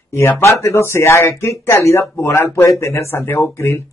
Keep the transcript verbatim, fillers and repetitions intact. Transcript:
Y aparte no se haga, ¿qué calidad moral puede tener Santiago Creel?